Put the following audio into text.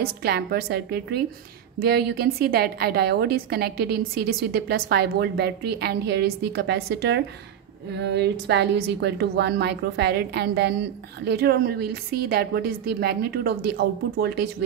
Clamper circuitry, where you can see that a diode is connected in series with the plus 5 volt battery, and here is the capacitor. Its value is equal to 1 microfarad, and then later on we will see that what is the magnitude of the output voltage.